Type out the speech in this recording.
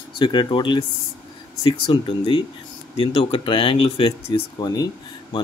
So ఇక్కడ టోటల్గా 6 ఉంటుంది. దీంతో ఒక ట్రయాంగిల్ ఫేస్ తీసుకొని మనం.